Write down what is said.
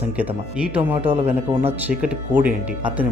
సంకేతమా? ఈ టొమాటోల వెనక ఉన్న చీకటి కోడ్ ఏంటి? అతని